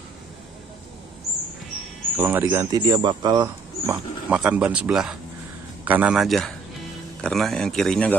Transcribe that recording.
Kalau nggak diganti dia bakal makan ban sebelah kanan aja, karena yang kirinya nggak.